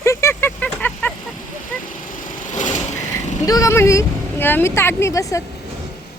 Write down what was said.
दोघं म्हणे मी ताट नाही बसत.